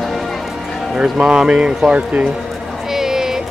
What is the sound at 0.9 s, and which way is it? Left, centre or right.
Speech, centre.